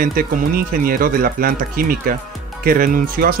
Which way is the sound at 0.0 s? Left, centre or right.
Right.